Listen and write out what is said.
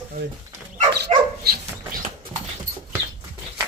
Allez.